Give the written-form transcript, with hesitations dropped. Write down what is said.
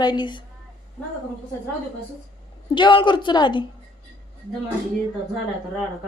राहिलीस. नका का मग पुसायचं, राहू दे कसंच. जेवण करू चला आधी. दमाशी झाला आता राडा.